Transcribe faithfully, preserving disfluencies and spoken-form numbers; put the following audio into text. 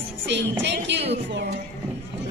Saying thank you for.